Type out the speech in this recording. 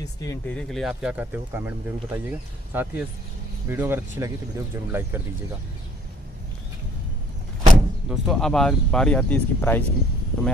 इसकी इंटीरियर के लिए आप क्या कहते हो कमेंट में ज़रूर बताइएगा। साथ ही इस वीडियो अगर अच्छी लगी तो वीडियो को ज़रूर लाइक कर दीजिएगा। दोस्तों अब आज बारी आती है इसकी प्राइस की, तो मैं।